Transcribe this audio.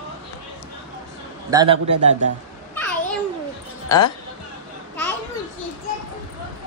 दादा कुठे आहे दादा? आ?